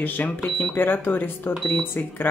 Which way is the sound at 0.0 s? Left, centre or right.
Left.